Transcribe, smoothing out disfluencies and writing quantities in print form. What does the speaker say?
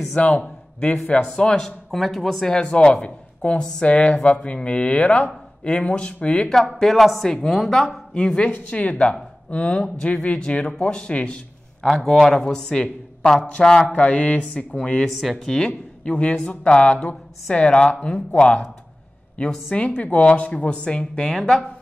Divisão de frações, como é que você resolve? Conserva a primeira e multiplica pela segunda invertida, 1 dividido por x. Agora você pachaca esse com esse aqui e o resultado será 1/4. E eu sempre gosto que você entenda